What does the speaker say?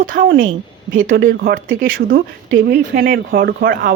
কোথাও নেই। ভেতরের ঘর থেকে শুধু টেবিল ফ্যানের ঘর ঘর।